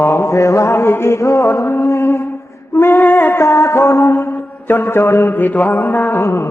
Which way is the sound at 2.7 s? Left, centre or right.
Left.